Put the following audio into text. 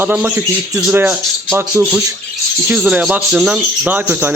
Adam bakıyor ki 300 liraya baktığı kuş 200 liraya baktığından daha kötü. Hani.